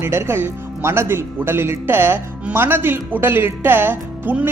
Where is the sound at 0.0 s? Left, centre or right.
Right.